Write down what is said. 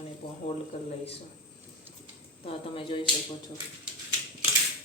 પણ હોલ્ડ કરી લઈશું. તો આ તમે જોઈ શકો છો.